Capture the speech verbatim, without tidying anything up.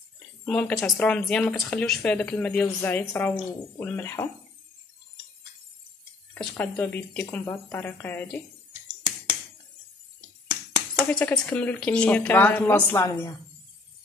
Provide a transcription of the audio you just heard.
المهم كتعصروها مزيان، ما كتخليوش فيها داك الماء ديال الزعتره والملحه، كتقادوها بيديكم بهاد الطريقة هادي. صافي حتى كتكملوا الكمية كاملة. الله صلى على.